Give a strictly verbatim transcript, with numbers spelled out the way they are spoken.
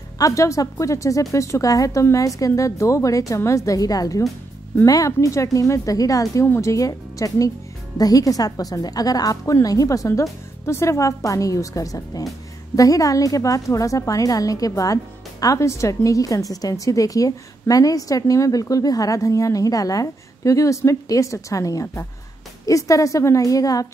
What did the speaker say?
अब जब सब कुछ अच्छे से पिस चुका है तो मैं इसके अंदर दो बड़े चम्मच दही डाल रही हूँ। मैं अपनी चटनी में दही डालती हूँ, मुझे ये चटनी दही के साथ पसंद है। अगर आपको नहीं पसंद हो तो सिर्फ आप पानी यूज़ कर सकते हैं। दही डालने के बाद, थोड़ा सा पानी डालने के बाद आप इस चटनी की कंसिस्टेंसी देखिए। मैंने इस चटनी में बिल्कुल भी हरा धनिया नहीं डाला है क्योंकि उसमें टेस्ट अच्छा नहीं आता। इस तरह से बनाइएगा आप।